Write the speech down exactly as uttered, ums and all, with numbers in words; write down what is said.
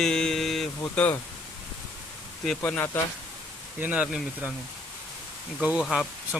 ते होतं ते पण आता येणार नाही मित्रांनो. गहू हा.